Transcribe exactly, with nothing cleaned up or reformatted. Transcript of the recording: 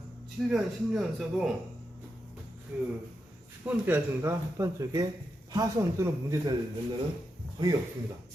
칠 년, 십 년 써도 그 스폰지라든가 합판 쪽에 파손 또는 문제될 염려는 거의 없습니다.